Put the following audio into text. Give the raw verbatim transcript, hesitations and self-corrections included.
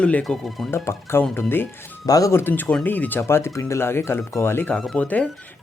లేకోకుండా పక్కా ఉంటుంది. బాగా గుర్తుంచుకోండి, ఇది చపాతి పిండిలాగే కలుపుకోవాలి. కాకపోతే.